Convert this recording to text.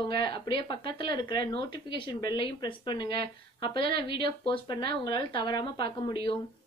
அப்படியே பக்கத்தில் இருக்கிற நோட்டிஃபிகேஷன் பெல்லையும் ப்ரெஸ் பண்ணுங்க. அப்பதான் நான் வீடியோ போஸ்ட் பண்ணால் உங்களால் தவறாமல் பார்க்க முடியும்.